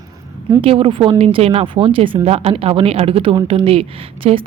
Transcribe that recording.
ఇంకెవరు ఫోన్ నుంచైనా ఫోన్ చేసిందా అని అవని అడుగుతూ ఉంటుంది. చేస్తే.